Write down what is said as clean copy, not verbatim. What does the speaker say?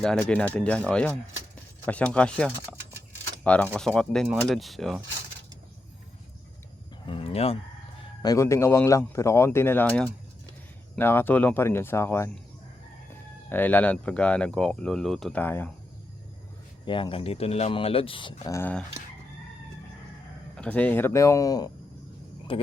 Lalagay natin dyan. O, yun. Kasyang kasya. Parang kasukat din, mga lods. O. Yan. May kunting awang lang, pero konti na lang yan. Nakakatulong pa rin yun sa kwan. Eh, lalo na pag nagluluto tayo. Yan, hanggang dito na lang, mga lods. Kasi hirap na yung.